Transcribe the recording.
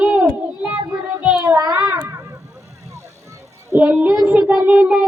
ಇಲ್ಲ ಗುರುದೇವ. ಎಲ್ಲೂ ಸಿಗಲಿಲ್ಲ.